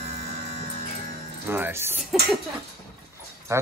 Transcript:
Nice.